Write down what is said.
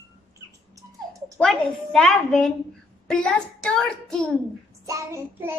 What is 7 plus 13? 7 plus